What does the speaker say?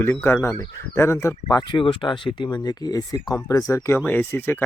Cooling करणार नाही. त्यानंतर पाचवी गोष्ट अशी ती म्हणजे की AC compressor किंवा मग ACचे.